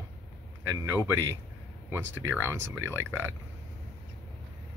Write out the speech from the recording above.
And nobody wants to be around somebody like that.